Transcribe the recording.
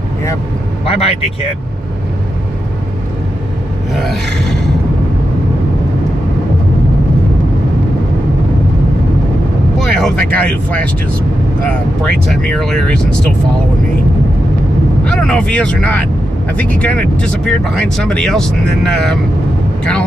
Yep. Bye-bye, dickhead. Boy, I hope that guy who flashed his brights at me earlier isn't still following me. I don't know if he is or not. I think he kind of disappeared behind somebody else and then kind of